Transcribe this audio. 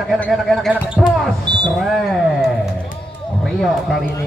Enak, enak, enak, enak. Bos, keren. Rio kali ini.